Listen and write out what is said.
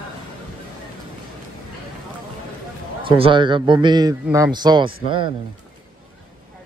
ສົງໄສກໍບໍ່ມີນ້ຳຊອສນະນີ້.